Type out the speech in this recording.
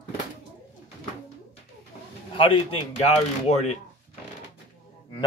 How do you think God rewarded